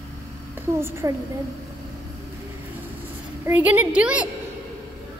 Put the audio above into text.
Pool's pretty big. Are you gonna do it?